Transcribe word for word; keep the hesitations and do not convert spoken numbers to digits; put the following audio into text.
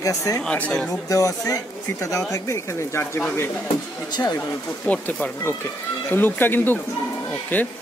আছে, আচ্ছা, লুপ দেওয়া আছে, ফিতা দেওয়া থাকবে, এখানে যার যেভাবে ইচ্ছা ওইভাবে পড়তে পারবে। ওকে, তো লুকটা কিন্তু ওকে।